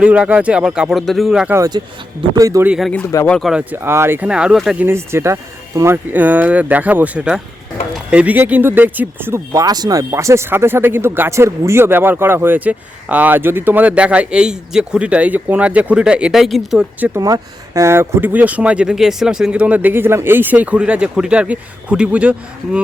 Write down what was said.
রাখা হয়েছে, আবার কাপড়ের দড়িও রাখা হয়েছে, দুটোই দড়ি এখানে কিন্তু ব্যবহার করা হচ্ছে। আর এখানে আরও একটা জিনিস যেটা তোমার দেখাবো, সেটা এদিকে কিন্তু দেখছি শুধু বাঁশ নয়, বাঁশের সাথে সাথে কিন্তু গাছের গুঁড়িও ব্যবহার করা হয়েছে। আর যদি তোমাদের দেখায়, এই যে খুঁটিটা, এই যে কোনার যে খুঁটিটা, এটাই কিন্তু হচ্ছে তোমার খুঁটি পুজোর সময় যেদিনকে এসেছিলাম সেদিনকে তোমাদের দেখিয়েছিলাম, এই সেই খুঁটিটা, যে খুঁটিটা আর কি খুঁটি পুজো।